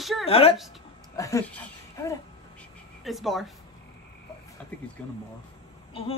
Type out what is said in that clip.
Sure. First. It's barf. I think he's gonna barf.